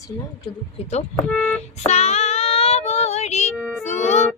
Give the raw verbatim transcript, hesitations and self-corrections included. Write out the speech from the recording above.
না, একটু দুঃখিত। সাবরি সু।